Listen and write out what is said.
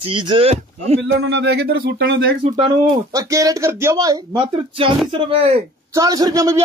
चीज। बिल्ला ना देख, इधर सूटा देख, सूटा नु। के रेट कर दिया भाई? मात्र 40 रुपए। 40 रुपये में भी।